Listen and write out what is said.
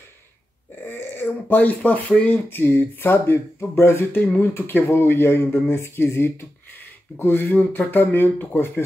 É um país para frente, sabe? O Brasil tem muito que evoluir ainda nesse quesito, inclusive no tratamento com as pessoas.